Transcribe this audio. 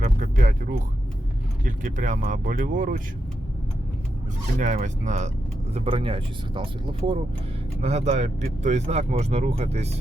5 рух тільки прямо або ліворуч. Зупиняємось на забороняючий сигнал світлофору. Нагадаю, під той знак можна рухатись.